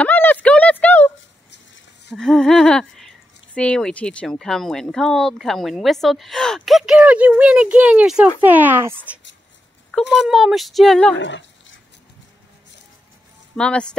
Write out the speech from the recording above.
Come on, let's go, let's go. See, we teach them come when called, come when whistled. Good girl, you win again. You're so fast. Come on, Mama Stella. Mama Stella.